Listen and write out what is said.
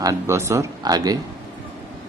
8 বছর আগে।